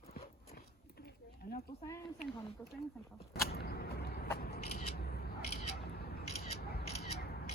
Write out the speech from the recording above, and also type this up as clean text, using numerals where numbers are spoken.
아니야, 또 쌩쌩 가면 또 쌩쌩 가.